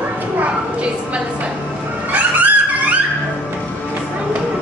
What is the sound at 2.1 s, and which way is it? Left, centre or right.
Music, right.